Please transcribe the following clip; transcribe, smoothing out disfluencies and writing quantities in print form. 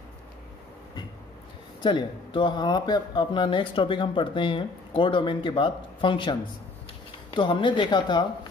चलिए तो यहाँ पे अपना नेक्स्ट टॉपिक हम पढ़ते हैं कोडोमेन के बाद फंक्शंस। तो हमने देखा था।